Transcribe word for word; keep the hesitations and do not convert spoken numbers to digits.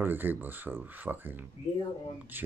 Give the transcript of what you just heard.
To keep myself fucking More on.